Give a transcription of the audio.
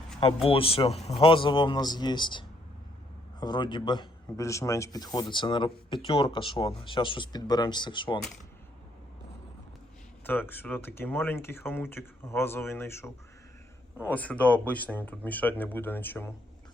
Або ось о, газова в нас є. Вроде бы більш-менш підходить. Це, наверное, п'ятерка шланга. Зараз щось підберемо з цих шланг. Так, сюди такий маленький хомутик газовий знайшов. Ну, ось сюди обычный, він тут мішати не буде нічому.